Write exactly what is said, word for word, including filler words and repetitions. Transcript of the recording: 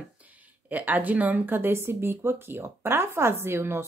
A dinâmica desse bico aqui, ó. Pra fazer o nosso